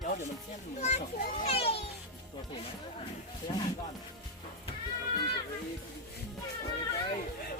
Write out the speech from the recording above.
เดี๋ยวมันเชี่ยนมือ ตัวสูงไหม ซื้ออาหารก่อน